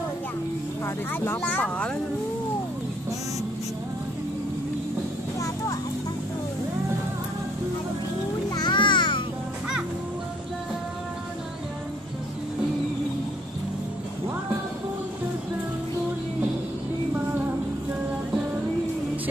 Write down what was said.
Haris lapar lah tu. Ya, tu atas tu. Ada bulan. Ah.